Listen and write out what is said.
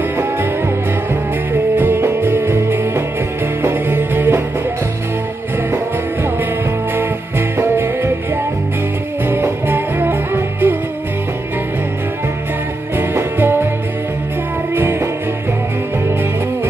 Ngalehake. Biyen jaman semono kowe janji karo aku, nanging nyatane kowe ngingkari janjimu.